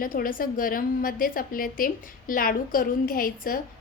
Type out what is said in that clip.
थोडंसं गरममध्येच आपले ते लाडू करून घ्यायचं.